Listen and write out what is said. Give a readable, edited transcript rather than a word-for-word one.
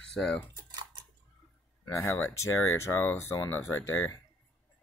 So, and I have like Cherry or Charles, the one that's right there.